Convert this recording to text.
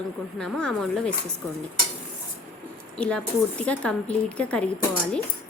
అనుకుంటున్నామో ఆ మౌల్డ్లో వేసేసుకోండి. ఇలా పూర్తిగా కంప్లీట్గా కరిగిపోవాలి.